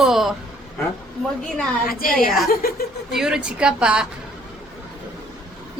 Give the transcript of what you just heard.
ಮಗಿನ ಅಜ್ಜಯ್ಯ, ಇವರು ಚಿಕ್ಕಪ್ಪ.